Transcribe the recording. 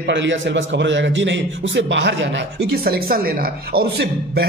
पढ़ लिया syllabus cover हो जाएगा, जी नहीं, उससे बाहर जाना है, क्योंकि सिलेक्शन लेना है और उससे।